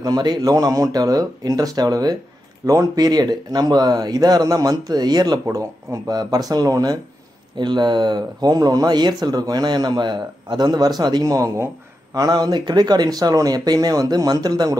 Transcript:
இருக்கிற மாதிரி loan amount எவ்வளவு, இன்ட்ரெஸ்ட் எவ்வளவு, லோன் பீரியடு. நம்ம இதாக இருந்தால் மந்த் இயரில் போடுவோம். இப்போ பர்சனல் லோனு இல்லை ஹோம் லோன்னா இயர்ஸில் இருக்கும். ஏன்னா நம்ம அதை வந்து வருஷம் அதிகமாக வாங்குவோம். ஆனால் வந்து credit card Insta loan எப்பயுமே வந்து மந்தில் தான் கொடுப்போம்.